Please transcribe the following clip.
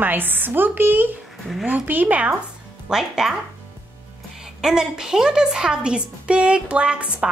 My swoopy, whoopy mouth, like that. And then pandas have these big black spots.